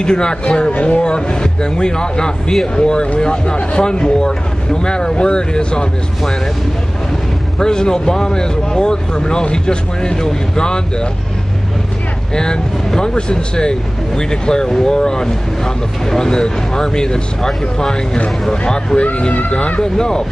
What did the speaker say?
Do not declare war, then we ought not be at war, and we ought not fund war, no matter where it is on this planet. President Obama is a war criminal. He just went into Uganda, and Congress didn't say we declare war on the army that's occupying or operating in Uganda. No.